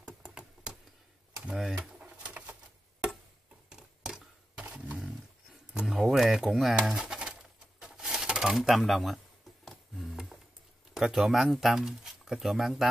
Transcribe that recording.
Đây. Hũ này cũng khoảng trăm đồng ạ. Có chỗ bán trăm, có chỗ bán 8.